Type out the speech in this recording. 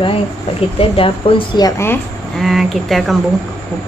Kita dah pun siap eh. Kita akan bungkus.